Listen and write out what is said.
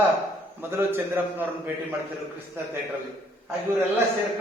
ಮೊದಲು ಚಂದ್ರಪ್ಪನವ್ರನ್ನ ಭೇಟಿ ಮಾಡ್ತಿದ್ರು ಕೃಷ್ಣ ಥಿಯೇಟರ್ ಅಲ್ಲಿ. ಹಾಗೆ ಇವರೆಲ್ಲ ಸೇರ್ಕೊಂಡು.